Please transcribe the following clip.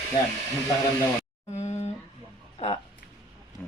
Yan, anong pakiramdam mo? Ah.